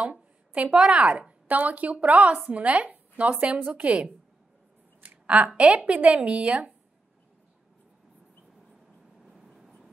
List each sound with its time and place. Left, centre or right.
0.6 s a woman's voice: centre
5.2 s a woman's voice: right
9.2 s vehicle: centre